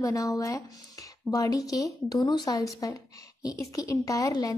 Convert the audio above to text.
बना हुआ है बॉडी के दोनों साइड्स पर, ये इसकी इंटायर लेंथ।